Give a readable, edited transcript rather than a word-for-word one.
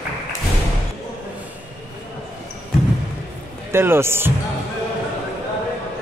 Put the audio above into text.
Τέλος.